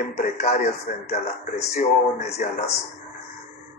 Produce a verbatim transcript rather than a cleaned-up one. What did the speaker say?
Precarias frente a las presiones y a las